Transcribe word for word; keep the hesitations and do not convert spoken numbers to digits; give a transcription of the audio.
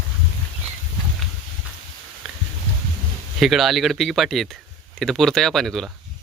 इकडं अलीकडे पिकी पाठी आहेत, तिथं पुरतं या पाणी तुला.